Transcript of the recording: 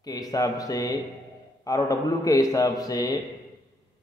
के हिसाब से, ROW के हिसाब से।